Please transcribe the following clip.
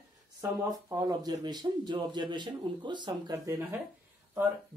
Sum of all observation, जो observation उनको सम कर देना है। और।